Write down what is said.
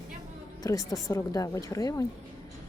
349 гривень.